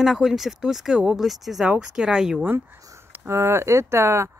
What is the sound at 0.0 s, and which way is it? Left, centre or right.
Speech, centre.